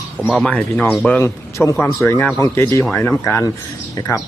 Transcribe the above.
ผมเอามาให้พี่น้องเบิงชมความสวยงามของเจดีย์หอยน้ำกันนะครับ